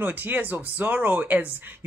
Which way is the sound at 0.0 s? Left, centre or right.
Right.